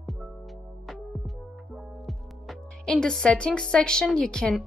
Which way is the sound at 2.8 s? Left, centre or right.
Centre.